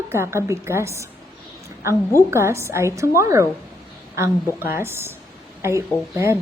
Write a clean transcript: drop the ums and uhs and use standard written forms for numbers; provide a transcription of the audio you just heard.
Pagkakabigkas. Ang bukas ay tomorrow. Ang bukas ay open.